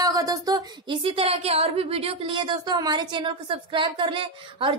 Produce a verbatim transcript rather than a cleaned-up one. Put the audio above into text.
होगा दोस्तों। इसी तरह के और भी वीडियो के लिए दोस्तों हमारे चैनल को सब्सक्राइब कर लें और।